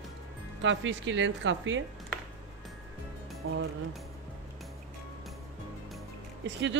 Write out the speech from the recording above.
काफ़ी इसकी लेंथ काफ़ी है। और इसके जो